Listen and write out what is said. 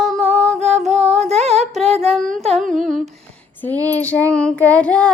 మోఘబోధప్రదం తం శ్రీశంకర.